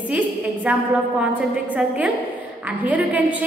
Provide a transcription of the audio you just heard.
This is example of concentric circle, and here you can check.